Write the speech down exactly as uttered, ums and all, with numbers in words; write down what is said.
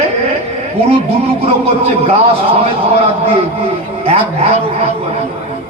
পুরো দুটুকরো করছে গাছ সমেত করার দিয়ে, একবারও কিছু বলে না।